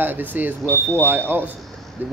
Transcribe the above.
It says, wherefore I also.